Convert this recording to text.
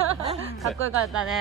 かっこよかったね。